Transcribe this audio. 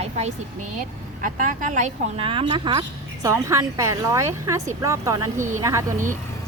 ไฟ 10 เมตร อัตราการไหลของน้ำนะคะ 2,850 รอบต่อนาทีนะคะ ตัวนี้